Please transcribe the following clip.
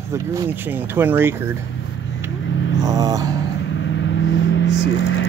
The green chain twin Rakerd. See.